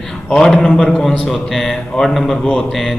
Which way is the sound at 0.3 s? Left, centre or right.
Centre.